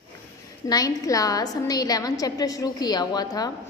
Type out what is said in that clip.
9th class हमने 11th chapter शुरू किया हुआ था।